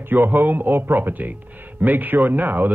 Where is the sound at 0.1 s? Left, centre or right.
Right.